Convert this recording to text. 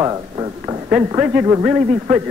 Then frigid would really be frigid.